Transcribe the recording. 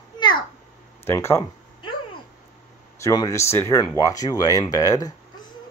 No. Then come. No. So you want me to just sit here and watch you lay in bed? Mm-hmm.